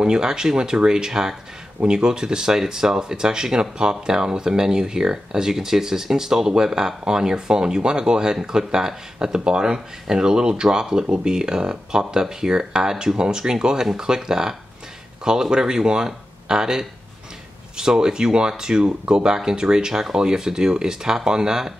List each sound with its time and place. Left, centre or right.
0.0 s speech: centre